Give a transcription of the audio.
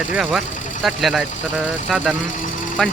व्यवहार तटलेला आहे. तर साधारण.